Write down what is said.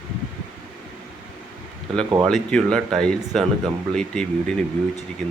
നല്ല ക്വാളിറ്റിയുള്ള ടൈൽസാണ് കംപ്ലീറ്റ് ഈ വീടിന് ഉപയോഗിച്ചിരിക്കുന്നത്.